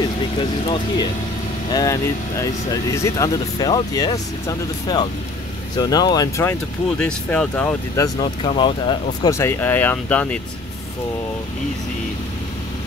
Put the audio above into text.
Because it's not here. And is it under the felt? Yes, it's under the felt. So now I'm trying to pull this felt out. It does not come out. Of course, I undone it for easy.